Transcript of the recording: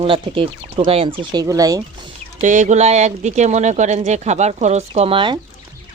থেকে টুকাই আনছি সেইগুলাই। তো এগুলা একদিকে মনে করেন যে খাবার খরচ কমায়।